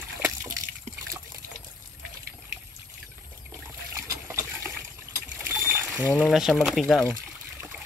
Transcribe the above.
Marunong na siya magpiga oh.